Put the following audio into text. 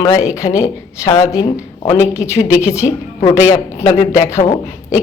আমরা এখানে সারাদিন অনেক কিছুই দেখেছি, পুরোটাই আপনাদের দেখাবো।